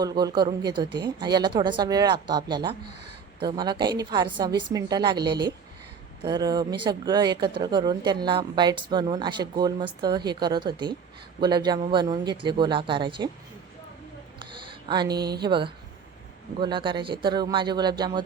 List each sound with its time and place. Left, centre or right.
0.0 s speech: centre
14.7 s speech: centre